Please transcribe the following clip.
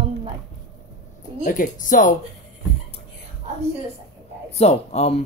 Okay, so I'll be in a second, guys. So,